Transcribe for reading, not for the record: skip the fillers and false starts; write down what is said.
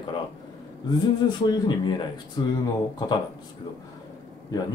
から、全然そういうふうに見えない普通の方なんですけど、いや。